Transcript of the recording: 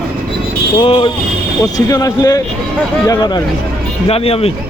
ও ও season আসলে ইয়া করে আর কি, জানি আমি।